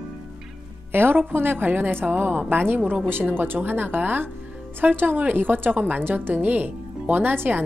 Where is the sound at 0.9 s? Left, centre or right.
Right.